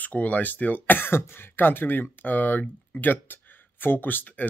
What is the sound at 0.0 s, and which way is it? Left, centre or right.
Speech, left.